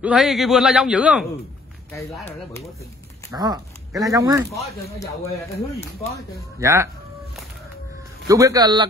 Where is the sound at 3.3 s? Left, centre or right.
Centre.